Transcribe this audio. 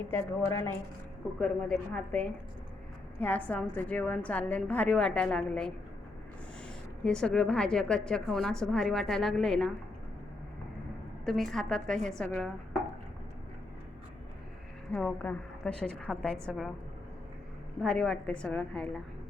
त्यात वरण आहे, कुकरमध्ये भात आहे. हे असं आमचं जेवण चाललंय आणि भारी वाटायला लागलंय. हे सगळं भाज्या कच्च्या खाऊन असं भारी वाटायला लागलंय ना. तुम्ही खातात का हे सगळं? हो का? कसे खातायत सगळं? भारी वाटतंय सगळं खायला.